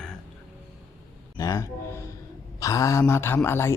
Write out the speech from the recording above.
นะ พามาทำอะไร